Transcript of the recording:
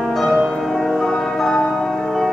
(no speech)